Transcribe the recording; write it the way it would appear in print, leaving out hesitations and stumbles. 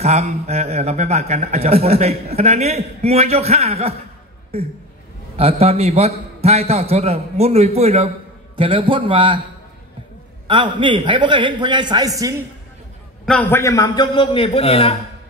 คำ เออ เราไม่ว่ากัน อาจจะพ้นไป ขณะนี้มวยยกห้าครับ ตอนนี้บอสถ่ายทอดสดแล้ว หมุนดุยปุ้ยแล้ว เฉลิมพลว่า เอ้า นี่ไผบ่เคยเห็นพ่อใหญ่สายสิญจน์ น้องพ่อใหญ่หม่ำ จ๊กมกนี่ ผู้นี้ละ